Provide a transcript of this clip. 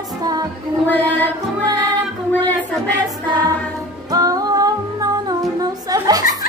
Kung wala, kung wala, kung wala sa besta. Oh, no, no, no sa besta.